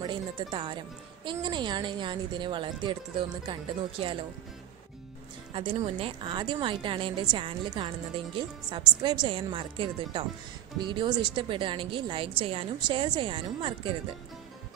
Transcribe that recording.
നമ്മുടെ ഇന്നത്തെ താരം. എങ്ങനെയാണ് ഞാൻ ഇതിനെ വളർത്തിയെടുത്തത് ഒന്ന് കണ്ടു നോക്കിയാലോ? അതിനു മുന്നേ ആദ്യമായിട്ടാണ് എന്റെ ചാനൽ കാണുന്നതെങ്കിൽ സബ്സ്ക്രൈബ് ചെയ്യാൻ മറക്കരുത് കേട്ടോ. വീഡിയോസ് ഇഷ്ടപ്പെടുകയാണെങ്കിൽ ലൈക്ക് ചെയ്യാനും ഷെയർ ചെയ്യാനും മറക്കരുത്.